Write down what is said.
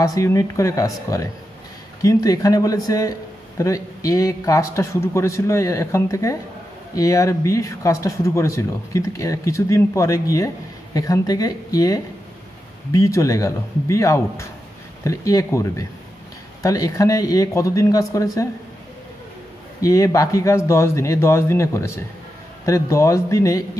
5 unit করে কাজ করে। কিন্তু এখানে বলেছে ধরো এ কাজটা শুরু করেছিল এখান থেকে, এ আর বি কাজটা শুরু করেছিল, কিন্তু কিছুদিন পরে গিয়ে এখান থেকে এ বি চলে গেল, বি আউট, তাহলে এ করবে। তাহলে এখানে এ কতদিন কাজ করেছে? এ বাকি কাজ 10 দিন, এ 10 দিনে করেছে। তাহলে 10 দিনে।